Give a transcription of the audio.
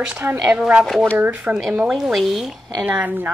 First time ever I've ordered from Emilie Lee, and I'm not